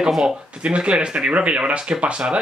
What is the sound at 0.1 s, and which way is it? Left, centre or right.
Speech, centre.